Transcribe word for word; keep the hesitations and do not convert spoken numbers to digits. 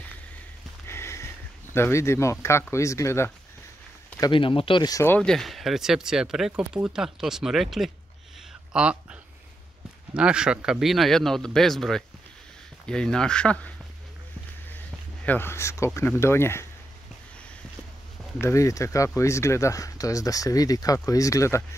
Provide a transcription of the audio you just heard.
Da vidimo kako izgleda kabina. Motori su ovdje, recepcija je preko puta, to smo rekli. A naša kabina, jedna od bezbroj, je i naša. Evo, skoknem do nje da vidite kako izgleda, to jest da se vidi kako izgleda.